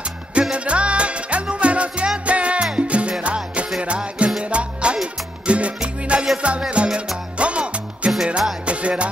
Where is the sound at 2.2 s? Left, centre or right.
Right.